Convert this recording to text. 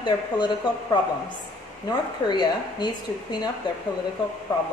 Their political problems. North Korea needs to clean up their political problems.